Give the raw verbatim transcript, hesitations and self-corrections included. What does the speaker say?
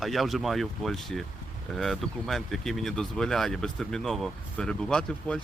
А я вже маю в Польщі е, документ, який мені дозволяє безтерміново перебувати в Польщі.